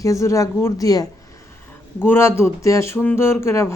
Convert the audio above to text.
খেজুরা গুড় দিয়ে, গুঁড়া দুধ দিয়ে সুন্দর করে।